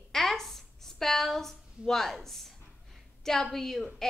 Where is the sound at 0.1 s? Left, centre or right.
Centre.